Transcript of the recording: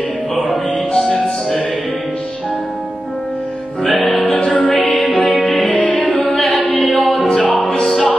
Savor each sensation. Let the dream begin, let your darkest